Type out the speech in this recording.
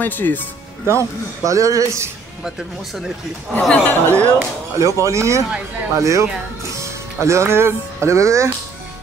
Isso. Então, valeu, gente. Mas até me emocionei aqui. Valeu, valeu, Paulinha. Valeu. Valeu, nego. Valeu, bebê.